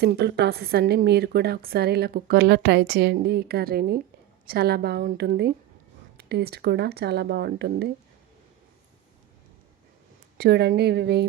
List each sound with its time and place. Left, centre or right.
0.0 s a woman's voice: right
10.3 s speech: right